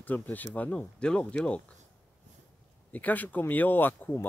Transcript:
Întâmple ceva. Nu, deloc, deloc. E ca și cum eu acum.